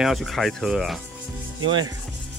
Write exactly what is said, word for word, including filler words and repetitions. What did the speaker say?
要去开车啊，因为。